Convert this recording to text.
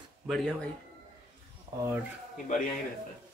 बढ़िया भाई। और ये बढ़िया ही रहता है।